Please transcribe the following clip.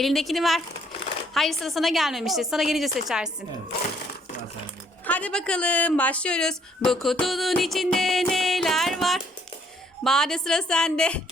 Elindekini ver. Hayır, sıra sana gelmemişti. Sana gelince seçersin. Evet. Sıra sende. Hadi bakalım, başlıyoruz. Bu kutunun içinde neler var? Bade, sıra sende.